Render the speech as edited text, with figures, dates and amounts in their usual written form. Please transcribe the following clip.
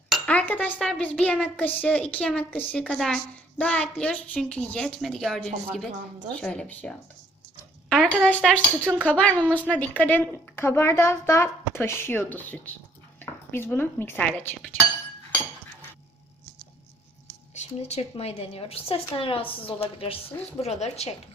Arkadaşlar, biz bir yemek kaşığı, 2 yemek kaşığı kadar daha ekliyoruz. Çünkü yetmedi gördüğünüz gibi. Topaklandı. Şöyle bir şey oldu. Arkadaşlar, sütün kabarmamasına dikkat edin. Kabardı, az daha taşıyordu süt. Biz bunu mikserle çırpacağız. Şimdi çırpmayı deniyoruz. Sesten rahatsız olabilirsiniz. Buraları çekmiyor.